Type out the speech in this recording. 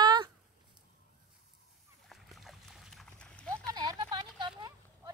दोस्तों नहर में पानी कम है। और